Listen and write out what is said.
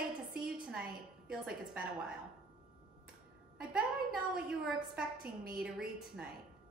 To see you tonight. Feels like it's been a while. I bet I know what you were expecting me to read tonight.